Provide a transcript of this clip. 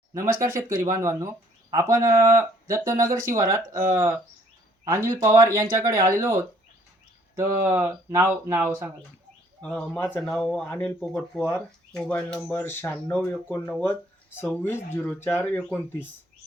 नमस्कार शेतकरी बांधवांनो, आपण दत्तनगर शिवारात अनिल पवार यांच्याकडे आलेलो आहोत. तर नाव नाव सांगा. माझं नाव अनिल पोपट पवार, मोबाईल नंबर 9689260429.